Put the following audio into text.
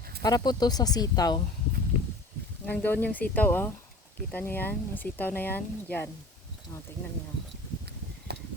Para po to sa sitaw. Hanggang doon yung sitaw, oh. Kita niyo yan? Yung sitaw na yan. Diyan. Oh, tingnan niyo.